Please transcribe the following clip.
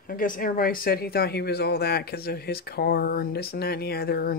I guess everybody said he thought he was all that because of his car and this and that and the other.